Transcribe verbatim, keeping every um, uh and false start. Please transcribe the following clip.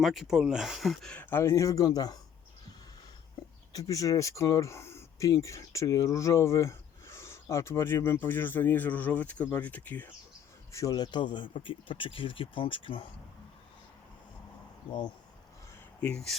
Maki polne, ale nie wygląda. Tu pisze, że jest kolor pink, czyli różowy. A tu bardziej bym powiedział, że to nie jest różowy, tylko bardziej taki fioletowy. Patrz, jakie wielkie pączki ma. Wow. I